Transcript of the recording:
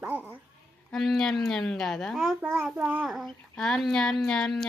అమ్ఞాం కాదా? ఆమ్.